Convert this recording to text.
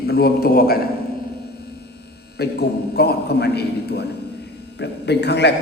มันรวมตัวกัน เป็นกลุ่มก้อนของมันเองในตัวนะ เป็นครั้งแรก。